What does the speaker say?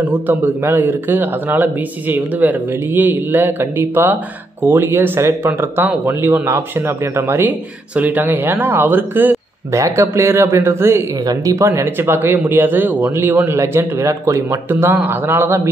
150க்கு மேலே இருக்குது. அதனால் பிசிசிஐ வந்து வேறு வெளியே இல்லை, கண்டிப்பாக கோலியை செலக்ட் பண்ணுறது தான் only one option அப்படின்ற மாதிரி சொல்லிட்டாங்க. ஏன்னா அவருக்கு பேக்கப் பிளேயர் அப்படின்றது கண்டிப்பாக நினச்சி பார்க்கவே முடியாது. Only one legend Virat Kohli மட்டும்தான். அதனால தான்.